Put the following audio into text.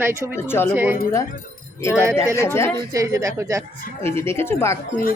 তো চলো বন্ধুরা, এবার দেখা যাক। এই যে দেখো যাচ্ছে, ওই যে দেখেছো বাঘ নিয়ে।